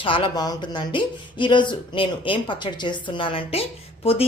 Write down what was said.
చాలా బాగుంటుందండి. ఈరోజు నేను ఏం పచ్చడి చేస్తున్నానంటే.